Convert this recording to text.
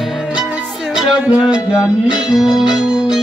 Seu grande amigo.